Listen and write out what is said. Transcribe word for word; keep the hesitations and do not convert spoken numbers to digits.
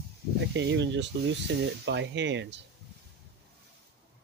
I can even just loosen it by hand.